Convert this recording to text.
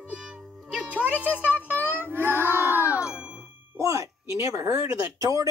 Do tortoises have hair? No. What? You never heard of the tortoise?